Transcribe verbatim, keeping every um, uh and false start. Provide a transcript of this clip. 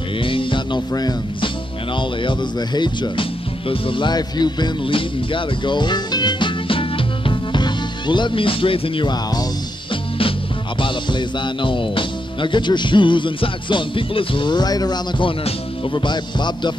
You ain't got no friends, and all the others, they hate you. Does the life you've been leading gotta go? Well, let me straighten you out about a place I know. Now get your shoes and socks on, people. It's right around the corner, over by Bob Duffy.